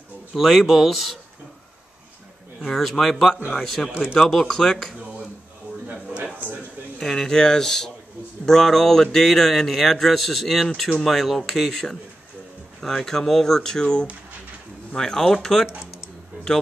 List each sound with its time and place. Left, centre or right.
0.4 s speech: centre
2.6 s speech: centre
5.9 s a sound: centre
7.0 s speech: centre
11.7 s speech: centre